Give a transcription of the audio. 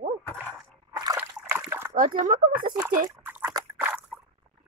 Oh, dis-moi comment ça c'était.